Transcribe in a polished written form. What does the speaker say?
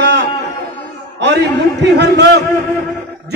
और ये मुट्ठी भर लोग।